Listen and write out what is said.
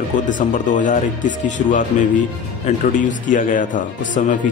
को दिसंबर 2021 की शुरुआत में भी इंट्रोड्यूस किया गया था। उस समय।